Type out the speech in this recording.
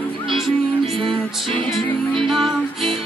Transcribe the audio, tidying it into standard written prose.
Dreams that you dream of.